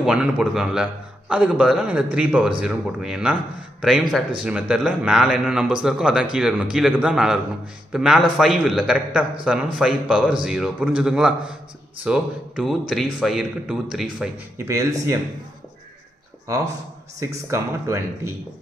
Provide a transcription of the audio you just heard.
1ன்னு போட்டுக்கலாம்ல. அதுக்கு பதிலாக நான் இந்த 3 பவர் 0ன்னு போட்டுக்கணும். ஏன்னா ப்ரைம் ஃபேக்டரைசேஷன் மெத்தடில் மேலே என்ன நம்பர்ஸில் இருக்கோ அதான் கீழே இருக்கணும், கீழே இருக்கிறது தான் மேலே இருக்கணும். இப்போ மேலே 5 இல்லை கரெக்டாக, ஸோ அதனால் 5 பவர் 0. புரிஞ்சுதுங்களா? ஸோ 2 3 5 இருக்குது, 2 3 5. இப்போ LCM of 6, 20.